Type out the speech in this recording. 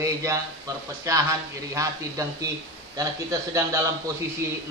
Gereja, perpecahan, iri hati, dengki, karena kita sedang dalam posisi.